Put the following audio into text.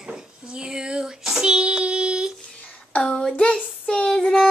You see. Oh, this is an